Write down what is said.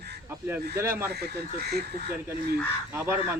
आपल्या विद्यालयामार्फत त्यांचं खूप खूप त्या ठिकाणी मी आभार मानतो.